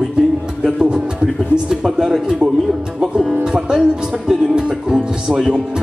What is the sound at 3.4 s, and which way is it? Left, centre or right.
Speech, centre.